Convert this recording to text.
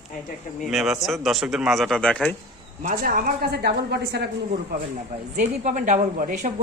এটা একটা মেয়ে বাচ্চা। দর্শকদের মাজাটা দেখাই। মাঝে আমার কাছে ডাবল বডি ছাড়া কোনো গরু পাবেন না ভাই, যেটি পাবেন ডাবল বডি। এসব।